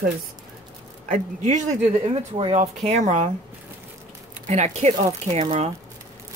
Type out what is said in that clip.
Because I usually do the inventory off camera and I kit off camera.